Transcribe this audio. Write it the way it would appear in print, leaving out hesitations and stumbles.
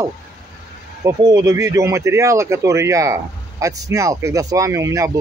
По поводу видеоматериала, который я отснял, когда с вами у меня был.